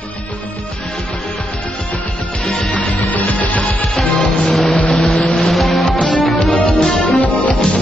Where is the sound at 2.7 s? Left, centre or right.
Left.